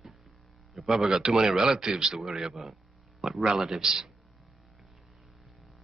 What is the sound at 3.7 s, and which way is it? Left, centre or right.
Speech, centre.